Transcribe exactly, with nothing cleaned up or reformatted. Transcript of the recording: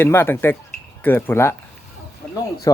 เป็นมาตั้งแต่เกิดพุ่นละ มันลง